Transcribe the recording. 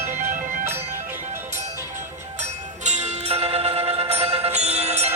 (no speech)